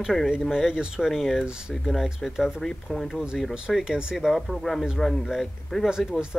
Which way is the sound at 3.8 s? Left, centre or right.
Centre.